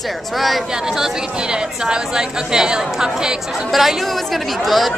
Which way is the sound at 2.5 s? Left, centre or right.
Centre.